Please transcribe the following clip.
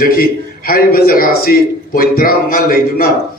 ꯍꯥꯏꯔꯤꯕ ꯖꯒꯥ ꯑꯁꯤ ꯄꯣꯏꯟ 15 ꯂꯩꯗꯨꯅ।